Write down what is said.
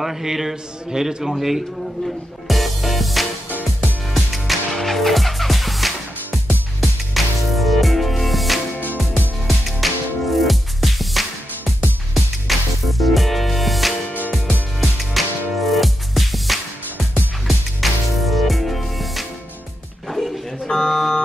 Are haters. Haters gonna hate.